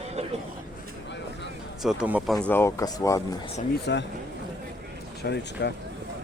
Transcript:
Co to ma pan za okaz ładny? Samica, szaryczka.